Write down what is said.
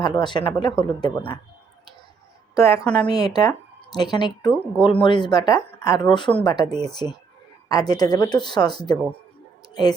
ভালো আসে না বলে হলুদ দেবো না। তো এখন আমি এটা এখানে একটু গোলমরিচ বাটা আর রসুন বাটা দিয়েছি, আর যেটা দেবো একটু সস দেবো। এই।